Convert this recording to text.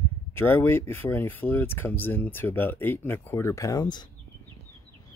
Dry weight before any fluids comes in to about 8.25 pounds.